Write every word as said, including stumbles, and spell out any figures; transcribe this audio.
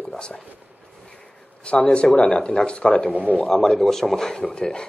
ください。さんねん生ぐらいになって泣きつかれても、もうあまりどうしようもないので。